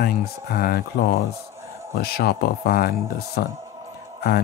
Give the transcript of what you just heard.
Fangs and claws were sharper than the sun, and